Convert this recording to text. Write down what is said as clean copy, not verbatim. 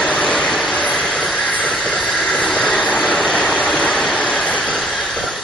(no speech)